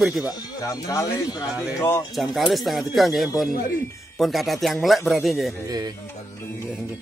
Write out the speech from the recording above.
Mriki, Pak. Jam 2 2.30. Jam 2 2.30 nggih, pun kathah tiyang melek berarti nggih. Nggih. Nggih.